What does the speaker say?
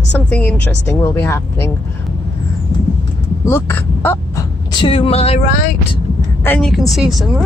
Something interesting will be happening. Look up to my right and you can see some